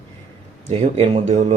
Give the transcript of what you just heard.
যাই হোক, এর মধ্যে হলো।